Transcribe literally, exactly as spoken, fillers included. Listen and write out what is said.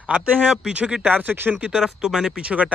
आते हैं अब पीछे की टायर सेक्शन की तरफ। तो मैंने पीछे का